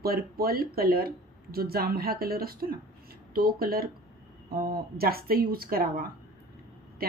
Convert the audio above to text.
Purple colour, जो जांभळा colour असतो ना, तो कलर जास्त यूज करावा.